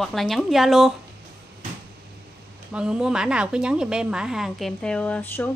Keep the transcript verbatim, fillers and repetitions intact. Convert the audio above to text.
Hoặc là nhắn Zalo. Mọi người mua mã nào cứ nhắn giùm em mã hàng kèm theo số.